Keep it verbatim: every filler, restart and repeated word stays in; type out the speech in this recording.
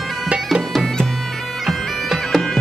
(no speech)